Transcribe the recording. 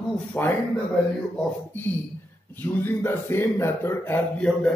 To find the value of E using the same method as we have done.